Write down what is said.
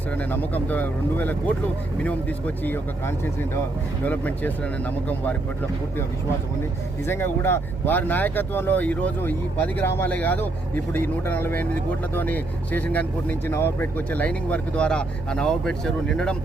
అనే నమ్మకంతో 2000 కోట్లు మినిమం తీసుకొచ్చి ఈ యొక్క కాన్స్టిట్యున్సీని డెవలప్మెంట్ చేస్తారనే నమ్మకం వారి పట్ల పూర్తిగా విశ్వాసం ఉంది. నిజంగా కూడా వారి నాయకత్వంలో ఈరోజు ఈ 10 గ్రామాలే కాదు, ఇప్పుడు ఈ 148 కోట్లతోని స్టేషన్ ఘన్పూర్ నుంచి నవాబ్పేటకు వచ్చే లైనింగ్ వర్క్ ద్వారా ఆ నవాబ్పేట చెరువు నిండడం.